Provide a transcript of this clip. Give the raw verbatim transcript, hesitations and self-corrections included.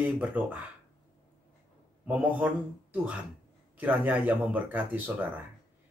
Berdoa, memohon Tuhan kiranya Ia memberkati saudara.